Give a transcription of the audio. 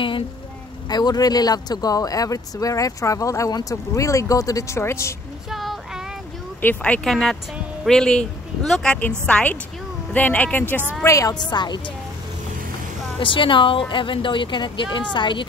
And I would really love to go everywhere I've traveled. I want to really go to the church. If I cannot really look at inside, then I can just pray outside. Because, you know, even though you cannot get inside, you